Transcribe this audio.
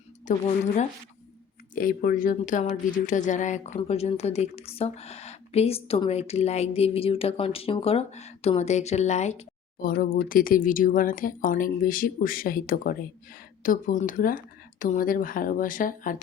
তো বন্ধুরা, এই পর্যন্ত আমার ভিডিওটা যারা এখন পর্যন্ত দেখতেছ, প্লিজ তোমরা একটি লাইক দিয়ে ভিডিওটা কন্টিনিউ করো। তোমাদের একটা লাইক পরবর্তীতে ভিডিও বানাতে অনেক বেশি উৎসাহিত করে। তো বন্ধুরা, তোমাদের ভালোবাসা আর